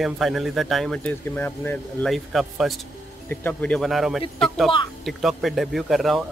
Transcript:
Finally the time it is कि मैं अपने लाइफ का first TikTok video बना रहा हूँ। मैं टिकटॉक पे डेब्यू कर रहा हूँ।